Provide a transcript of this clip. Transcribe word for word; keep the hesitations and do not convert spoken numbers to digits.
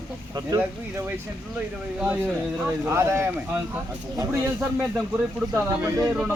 నెలకు ఇరవై సెంట్లలో ఇరవై వేలు ఆ, ఇరవై ఐదు వేలు. ఆదాయమే. అవును సార్. ఇప్పుడు ఏం సార్ మేము కూర ఇప్పుడు దాదాపు అంటే రెండు.